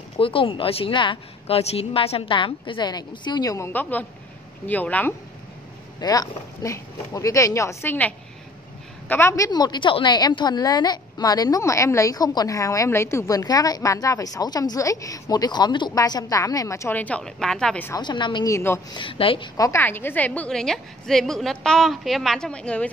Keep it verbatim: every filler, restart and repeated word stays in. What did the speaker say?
Cuối cùng đó chính là G chín ba trăm tám mươi. Cái rể này cũng siêu nhiều mầm gốc luôn, nhiều lắm. Đấy ạ. Đây, một cái ghề nhỏ xinh này. Các bác biết một cái chậu này em thuần lên ấy, mà đến lúc mà em lấy không còn hàng mà em lấy từ vườn khác ấy, bán ra phải sáu trăm rưỡi. Một cái khóm ví dụ ba trăm tám mươi này mà cho lên chậu lại bán ra phải sáu trăm năm mươi nghìn rồi. Đấy, có cả những cái rể bự này nhá. Rể bự nó to thì em bán cho mọi người bây giờ.